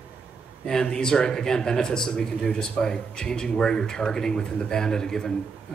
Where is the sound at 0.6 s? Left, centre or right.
Centre.